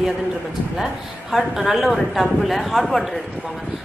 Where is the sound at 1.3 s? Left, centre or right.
Centre.